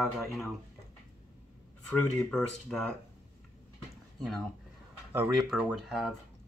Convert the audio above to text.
That, you know, fruity burst that, you know, a Reaper would have.